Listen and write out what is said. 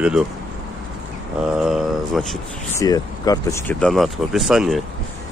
В виду. Значит, все карточки, донат в описании.